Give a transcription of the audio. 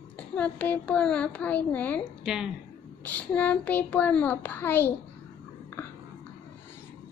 ឆ្នាំ2020មែន? ចា។ ឆ្នាំ2020។